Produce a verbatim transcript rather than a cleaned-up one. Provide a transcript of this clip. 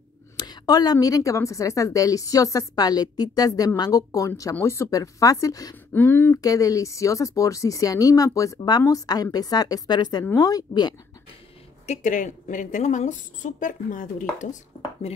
Hola, miren que vamos a hacer estas deliciosas paletitas de mango con chamoy, súper fácil. Mmm, qué deliciosas, por si se animan, pues vamos a empezar. Espero estén muy bien. ¿Qué creen? Miren, tengo mangos súper maduritos. Miren.